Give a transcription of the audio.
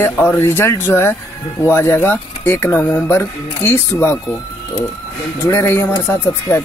और रिजल्ट जो है वो आ जाएगा 1 नवंबर की सुबह को। तो जुड़े रहिए हमारे साथ, सब्सक्राइब।